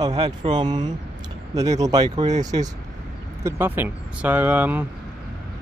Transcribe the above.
I've had from the little bakery, this is good muffin. So.